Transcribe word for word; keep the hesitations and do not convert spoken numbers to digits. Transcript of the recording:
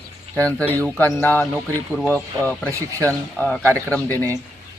त्यानंतर युवकांना नोकरीपूर्व अ, प्रशिक्षण अ, कार्यक्रम देणे.